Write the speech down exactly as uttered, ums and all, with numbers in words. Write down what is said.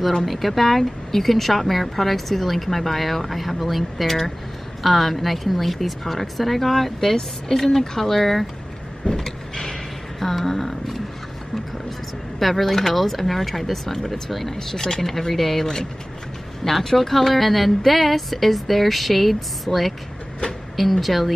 Little makeup bag. You can shop Merit products through the link in my bio. I have a link there, um, and I can link these products that I got. This is in the color, um, what color is this one? Beverly Hills. I've never tried this one, but it's really nice. Just like an everyday, like natural color. And then this is their Shade Slick in Jelly.